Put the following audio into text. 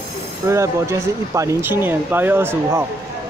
瑞来博，今天是107年8月25号。